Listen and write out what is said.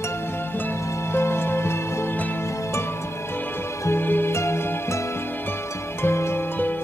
(no speech)